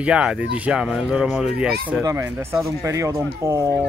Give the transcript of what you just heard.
Diciamo, nel loro modo di essere. Assolutamente, è stato un periodo un po'